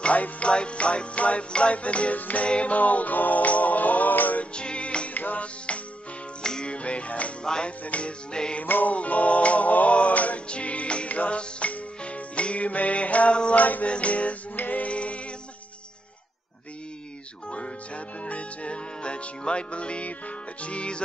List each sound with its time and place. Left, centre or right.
0.0 s music: left
4.6 s music: left
5.1 s music: left
6.4 s music: centre
6.7 s music: left
7.4 s music: centre
7.8 s music: left
8.6 s music: left
8.9 s music: left
14.5 s music: left
14.9 s a sound: left
17.5 s music: left